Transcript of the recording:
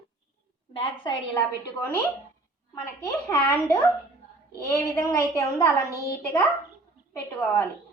Back side ఇలా పెట్టుకొని మనకి హ్యాండ్ ఏ విధంగా అయితే ఉందో అలా నీట్గా పెట్టుకోవాలి.